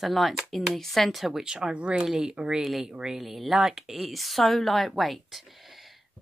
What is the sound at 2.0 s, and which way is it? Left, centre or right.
Speech, centre.